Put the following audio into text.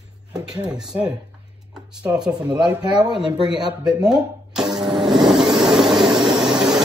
Okay, so start off on the low power and then bring it up a bit more.